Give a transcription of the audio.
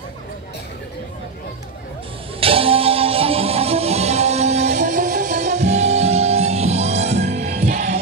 (no speech)